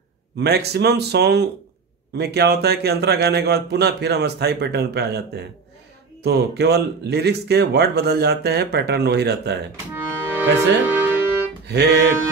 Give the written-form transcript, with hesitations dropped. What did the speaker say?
Maximum song में क्या होता है कि अंतरा गाने के बाद पुनः फिर हम अस्थाई पैटर्न पे आ जाते हैं, तो केवल लिरिक्स के वर्ड बदल जाते हैं, पैटर्न वही रहता है। कैसे? हे।